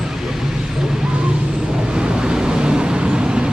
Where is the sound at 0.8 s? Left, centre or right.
Centre.